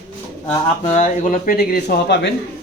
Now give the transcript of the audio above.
আপনারা এগুলো পেডিগ্রি সহ পাবেন।